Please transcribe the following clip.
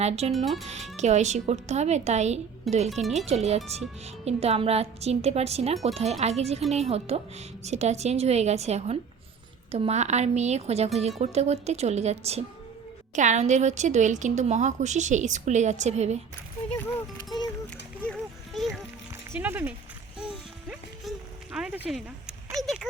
তার জন্য কেওয়াইসি করতে হবে, তাই দোয়েলকে নিয়ে চলে যাচ্ছি। কিন্তু আমরা চিনতে পারছি না কোথায়, আগে যেখানে হতো সেটা চেঞ্জ হয়ে গেছে এখন। তো মা আর মেয়ে খোঁজাখুঁজি করতে করতে চলে যাচ্ছি। আনন্দের হচ্ছে, দোয়েল কিন্তু মহা খুশি, সে স্কুলে যাচ্ছে ভেবে। চিনো তুমি? আমি তো চিনি না।